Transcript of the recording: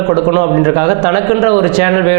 கொடுக்கணும் அப்படின்றக்காக தனக்குன்ற ஒரு சேனல்.